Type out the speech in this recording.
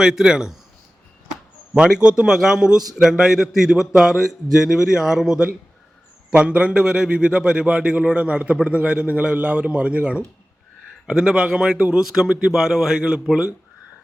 മൈത്രിയാണ്. മാണിക്കോത്ത് മഖാം ഉറൂസ് 2026 ജനുവരി 6 മുതൽ 12 വരെ വിവിധ പരിപാടികളോടെ നടത്തപ്പെടുന്ന കാര്യം നിങ്ങളെല്ലാവരും അറിഞ്ഞു കാണും. അതിന്റെ ഭാഗമായിട്ട് ഉറൂസ് കമ്മിറ്റി ഭാരവാഹികൾ ഇപ്പോൾ